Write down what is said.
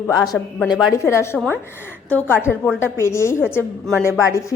আসা মানে বাড়ি ফেরার সময়। তো কাঠের পোলটা পেরিয়েই হচ্ছে মানে বাড়ি।